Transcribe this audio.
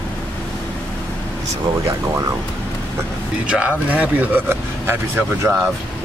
So what we got going on? You driving happy? Happy yourself a drive.